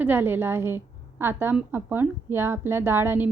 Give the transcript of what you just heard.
झालेला आहे. आता आपण या आपल्या डाळ आणि